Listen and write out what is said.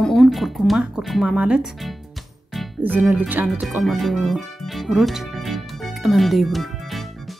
ከምኡውን ኩርኩማ፣ ኩርኩማ ማለት እዚ ንልጫ ንጥቀመሉ ህሩድ ቅመም ዘይብሉ።